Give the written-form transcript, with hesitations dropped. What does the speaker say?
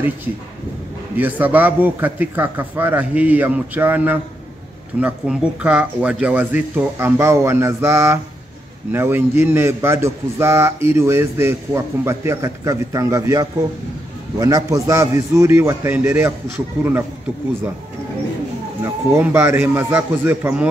Bariki. Ndiyo sababu katika kafara hii ya mchana tunakumbuka wajawazito ambao wanazaa na wengine bado kuzaa, ili uweze kuwakumbatia katika vitanga vyako. Wanapozaa vizuri, wataendelea kushukuru na kutukuza na kuomba rehema zako ziwe pamoja.